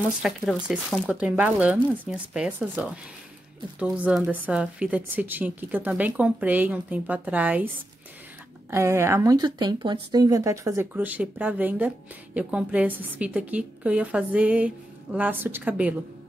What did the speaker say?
Vou mostrar aqui pra vocês como que eu tô embalando as minhas peças, ó. Eu tô usando essa fita de cetim aqui, que eu também comprei um tempo atrás. Há muito tempo, antes de eu inventar de fazer crochê pra venda, eu comprei essas fitas aqui que eu ia fazer laço de cabelo.